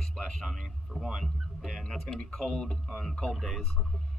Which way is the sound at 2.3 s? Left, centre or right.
Centre.